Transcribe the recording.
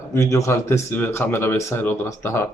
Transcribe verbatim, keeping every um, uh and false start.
Video kalitesi ve kamera vesaire olarak daha.